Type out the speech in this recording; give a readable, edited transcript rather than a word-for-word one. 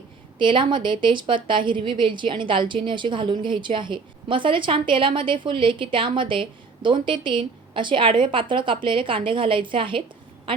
तेलामध्ये तेजपत्ता, हिरवी वेलची आणि दालचिनी अशी घालून घ्यायची आहे. मसाले छान तेलामध्ये फुलले की त्यामध्ये 2 ते 3 असे आडवे पातळ कापलेले कांदे घालायचे आहेत. आणि